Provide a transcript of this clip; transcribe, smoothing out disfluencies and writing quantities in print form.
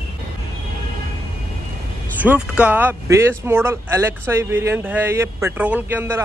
Swift का base model LXI variant है, ये पेट्रोल के अंदर।